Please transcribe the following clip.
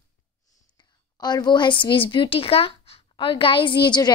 और वो है स्विस ब्यूटी का। और गाइज़ ये जो